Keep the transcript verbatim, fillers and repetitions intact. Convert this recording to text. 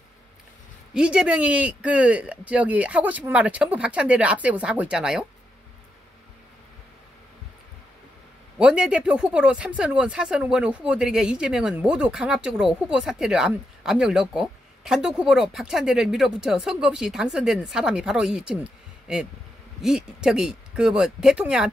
이재명이 그 저기 하고 싶은 말을 전부 박찬대를 앞세워서 하고 있잖아요. 원내대표 후보로 삼선 의원, 사선 의원 후보들에게 이재명은 모두 강압적으로 후보 사퇴를 압, 압력을 넣었고 단독 후보로 박찬대를 밀어붙여 선거 없이 당선된 사람이 바로 이 지금 예, 이 저기 그 뭐 대통령한테.